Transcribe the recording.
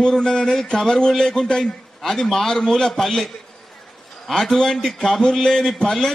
ఉన్నదనేది కబరు కూడా లేకుండా అయింది. అది మారుమూల పల్లె. అటువంటి కబురు లేని పల్లె.